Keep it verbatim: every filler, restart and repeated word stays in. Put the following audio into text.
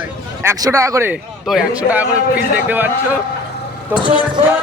একশো টাকা করে। তো একশো টাকা করে পিস দেখতে পাচ্ছ। তো।